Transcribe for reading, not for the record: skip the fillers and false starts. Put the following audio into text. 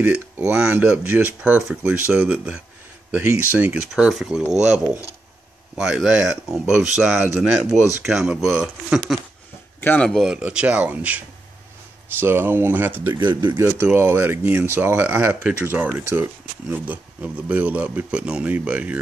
It lined up just perfectly so that the heat sink is perfectly level like that on both sides, and that was kind of a challenge. So I don't want to have to go through all that again. So I have pictures already took of the build I'll be putting on eBay here.